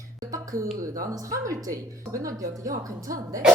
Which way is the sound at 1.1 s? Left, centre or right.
Right.